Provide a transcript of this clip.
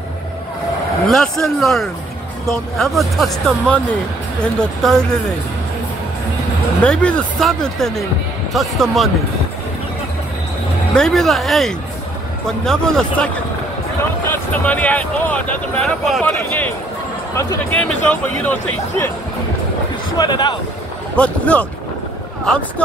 Lesson learned. Don't ever touch the money in the third inning. Maybe the seventh inning, touch the money. Maybe the eighth, but never the second. You don't touch the money at all. It doesn't matter what part of the game. Until the game is over, you don't say shit. You sweat it out. But look, I'm still.